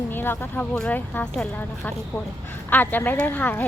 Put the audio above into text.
วันนี้เราก็ทำบุญไหว้พระเสร็จแล้วนะคะ ทุกคนอาจจะไม่ได้ถ่ายให้